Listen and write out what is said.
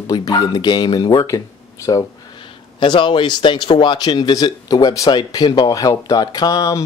Be in the game and working. So, as always, thanks for watching. Visit the website pinballhelp.com.